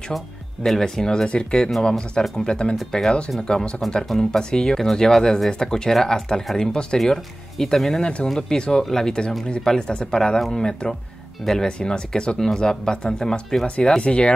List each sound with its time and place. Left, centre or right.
0.7 s speech: centre
2.7 s speech: centre
3.3 s speech: centre
7.0 s speech: centre
13.8 s speech: left